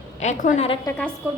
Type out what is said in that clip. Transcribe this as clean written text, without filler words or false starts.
এখন আর একটা কাজ করব।